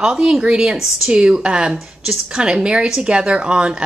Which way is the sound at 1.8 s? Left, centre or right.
Centre.